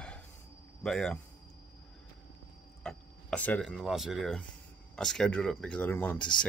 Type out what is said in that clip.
But yeah, I said it in the last video. I scheduled it because I didn't want him to see.